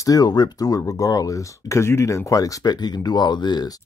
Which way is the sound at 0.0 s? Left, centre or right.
Left.